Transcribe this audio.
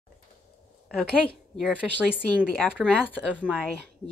Okay, you're officially seeing the aftermath of my